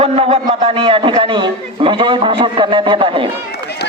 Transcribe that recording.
89 मतांनी या ठिकाणी विजयी घोषित करण्यात येत आहे.